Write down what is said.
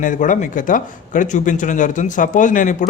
అనేది కూడా మీకు అయితే ఇక్కడ చూపించడం జరుగుతుంది. సపోజ్ నేను ఇప్పుడు